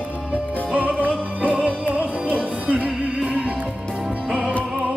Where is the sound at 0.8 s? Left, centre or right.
Right.